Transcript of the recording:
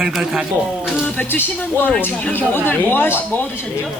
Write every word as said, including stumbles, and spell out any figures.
그 배추 심은 거를 지금 이렇게 오늘 뭐 하시, 뭐 드셨죠?